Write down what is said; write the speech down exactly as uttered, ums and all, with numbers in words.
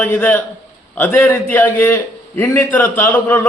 ಆಗಿದೆ. ಅದೇ ರೀತಿಯಾಗಿ ಇನ್ನಿತರ ತಾಲೂಕುಗಳಲ್ಲೂ.